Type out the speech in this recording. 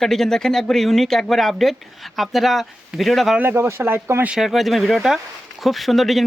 Design দেখেন, একবারে unique, একবারে আপডেট। আপনারা ভিডিওটা ভালো লাগে অবশ্যই like, comment, share করে দেবেন ভিডিওটা। খুব সুন্দর ডিজাইন।